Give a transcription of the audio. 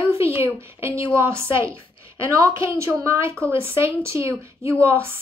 Over you and you are safe. And Archangel Michael is saying to you, you are